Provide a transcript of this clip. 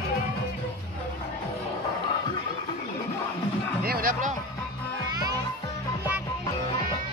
Ini udah belum?